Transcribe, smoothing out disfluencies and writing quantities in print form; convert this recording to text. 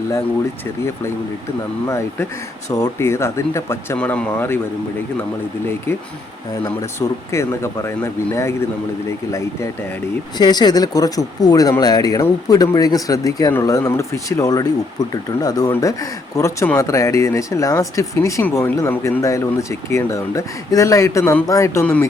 എല്ലാം കൂടി ചെറിയ ഫ്ലെയിമിലിട്ട് നന്നായിട്ട് സോട്ട് ചെയ്ത് അതിന്റെ പച്ചമണം മാറി വരുമ്പോഴേക്കും നമ്മൾ ഇതിലേക്ക് നമ്മുടെ സുർക്ക എന്നൊക്കെ പറയുന്ന വിനാഗിരി നമ്മളിതിലേക്ക് ലൈറ്റായിട്ട് ആഡ് ചെയ്യും. ശേഷം ഇതിൽ കുറച്ച് ഉപ്പ് കൂടി നമ്മൾ ആഡ് ചെയ്യണം. ഉപ്പ് ഇടുമ്പോഴേക്കും ശ്രദ്ധിക്കാനുള്ളത്, നമ്മുടെ ഫിഷിൽ ഓൾറെഡി ഉപ്പിട്ടിട്ടുണ്ട്. അതുകൊണ്ട് കുറച്ച് മാത്രം ആഡ് ചെയ്തതിന് ശേഷം ലാസ്റ്റ് ഫിനിഷിംഗ് പോയിന്റിൽ നമുക്ക് എന്തായാലും ഒന്ന് ചെക്ക് ചെയ്യേണ്ടതുണ്ട്. ഇതെല്ലാം ഇട്ട് നന്നായിട്ടൊന്ന്